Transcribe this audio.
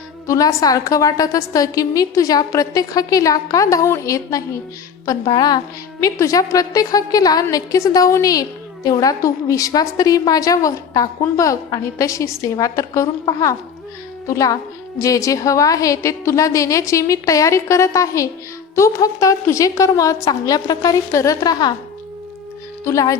तुला सारखं वाटत असतं की मी तुझ्या प्रत्येक हाकेला का धावून येत नाही, पण बाळा, मी तुझ्या प्रत्येक हाकेला नक्कीच धावून येईल. तेवढा तू विश्वास तरी माझ्यावर टाकून बघ आणि तशी सेवा तर करून पहा. तुला जे जे हवं आहे ते तुला देण्याची मी तयारी करत आहे. तू फक्त तुझे कर्म चांगल्या प्रकारे करत राहा. तुला.